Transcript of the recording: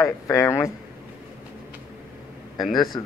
Right, family. And this is